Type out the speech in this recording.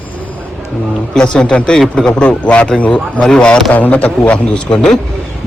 Plus ఏంటంటే ఎప్పటికప్పుడు watering మరియు ఓవర్ కాకుండా తక్కువ కాకుండా చూసుకోండి.